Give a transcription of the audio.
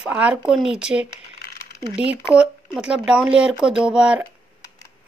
Are को नीचे, D को मतलब डाउन लेयर को दो बार।